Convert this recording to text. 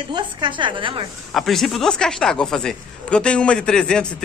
Duas caixas d'água, né, amor? A princípio, duas caixas d'água vou fazer. Porque eu tenho uma de 330.